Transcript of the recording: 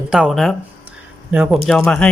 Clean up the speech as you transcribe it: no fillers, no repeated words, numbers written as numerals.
เต่านะครับ เดี๋ยวผมจะเอามาให้